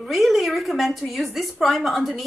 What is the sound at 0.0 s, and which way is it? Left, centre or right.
A woman's voice, centre.